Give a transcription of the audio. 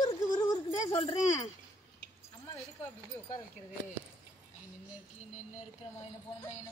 விறுவிறுக்குதே சொல்கிறேன். அம்மா எதுக்கு அப்படி போய் உட்கார வைக்கிறது? நின்று இருக்கு, நின்று இருக்கிறமா, என்ன போனோமா என்ன.